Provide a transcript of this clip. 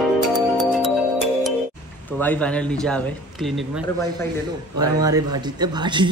तो भाई फाइनल नीचे आ गए क्लिनिक में। अरे वाईफाई ले लो। और हमारे भाटी।